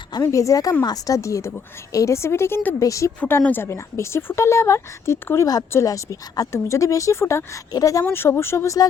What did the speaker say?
আমি ভেজে রাখা মাছটা দিয়ে দেবো। এই রেসিপিটি কিন্তু বেশি ফুটানো যাবে না, বেশি ফুটালে আবার তিতকুড়ি ভাব চলে আসবে। আর তুমি যদি বেশি ফুটাও, এটা যেমন সবুজ সবুজ লাগে।